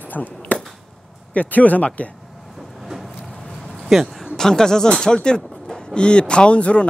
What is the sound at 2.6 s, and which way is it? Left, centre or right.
Train, centre.